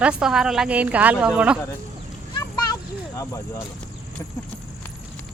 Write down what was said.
રસ્તો સારો લાગે એને કે હાલવા મળો. આ બાજુ હાલો.